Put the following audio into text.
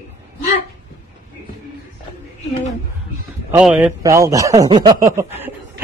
What? Oh, it fell down.